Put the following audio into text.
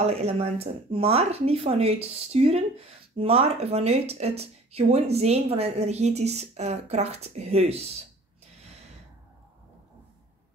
Elementen. Maar niet vanuit sturen, maar vanuit het gewoon zijn van een energetisch krachthuis.